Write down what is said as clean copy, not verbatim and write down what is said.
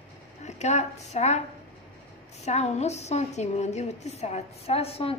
هكا 9، 9.5 سنتيم، ولا نديرو 9، 9 سنتيم.